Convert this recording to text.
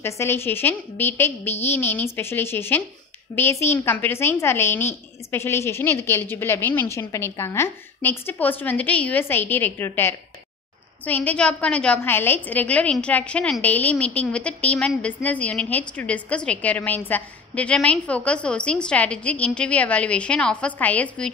Specialization, BTech, BE in any specialization, BSc in computer science or any specialization இதுக்கு eligible அப்படின்னு mention பண்ணியிருக்காங்க. Next post வந்துட்டு USIT recruiter. So இந்த ஜாப்க்கான job highlights: regular interaction and daily meeting with team and business unit heads to discuss requirements, determine focus sourcing strategic interview evaluation, offers highest future.